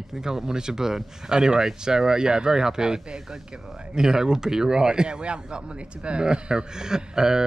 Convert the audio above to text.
Think I've got money to burn. Anyway, so yeah, very happy. That would be a good giveaway. Yeah, it would be, you're right. Yeah, we haven't got money to burn. No.